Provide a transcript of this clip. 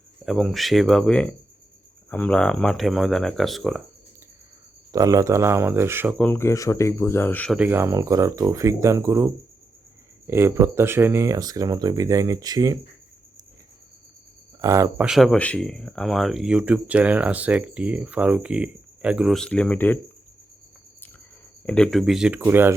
এবং সেভাবে আমরা মাঠে ময়দানে কাজ করা। তো আল্লাহ তাআলা আমাদের সকলকে সঠিক বোঝার, সঠিক আমল করার তৌফিক দান করুক, এই প্রত্যাশায় নিয়ে আজকের মতো বিদায় নিচ্ছি। আর পাশাপাশি আমার ইউটিউব চ্যানেল আছে একটি, ফারুকি অ্যাগ্রোস লিমিটেড, এটা একটু ভিজিট করে।